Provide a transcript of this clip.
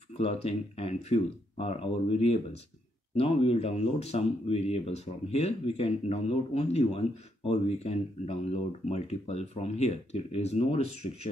clothing and fuel are our variables. Now we will download some variables from here. We can download only one or we can download multiple from here. There is no restriction.